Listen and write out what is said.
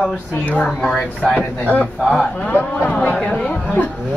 Oh, see, you were more excited than you thought.